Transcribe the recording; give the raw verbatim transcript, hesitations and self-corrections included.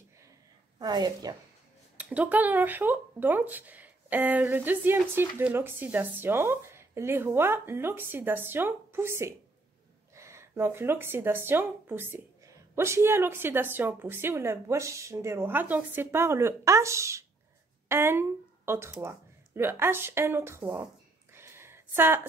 هيا bien. Donc نروحو donc le deuxième type de l'oxydation اللي هو l'oxydation poussée. Donc l'oxydation poussée. واش هي l'oxydation poussée ولا واش نديروها؟ Donc c'est par le H N O trois. Le H N O trois. Ça.